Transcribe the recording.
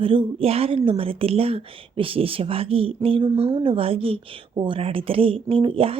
ಅವರು ಯಾರನ್ನು ಮರೆತಿಲ್ಲ. ವಿಶೇಷವಾಗಿ ನೀನು ಮೌನವಾಗಿ ಹೋರಾಡಿದರೆ ನೀನು ಯಾರ.